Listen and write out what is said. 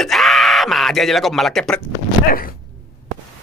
Ah, mati aja lah kau malah kepret.